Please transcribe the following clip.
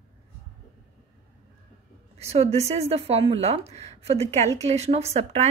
So this is the formula for the calculation of